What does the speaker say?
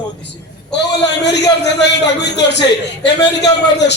দিছে। ও বলে আমেরিকার যে জায়গায় আগুন ধরছে, আমেরিকার মাঝে।